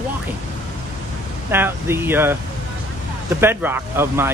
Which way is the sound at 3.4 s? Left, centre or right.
Centre.